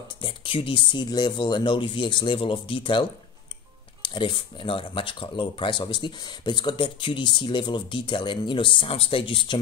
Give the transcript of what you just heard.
That QDC level and Nolly VX level of detail at a, you know, at a much lower price, obviously, but it's got that QDC level of detail, and you know, soundstage is